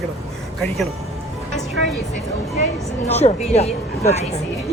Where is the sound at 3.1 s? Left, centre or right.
Left.